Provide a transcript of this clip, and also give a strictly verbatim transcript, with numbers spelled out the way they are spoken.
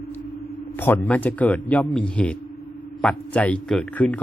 ผลมันจะเกิดย่อมมีเหตุ ปัจจัยเกิดขึ้น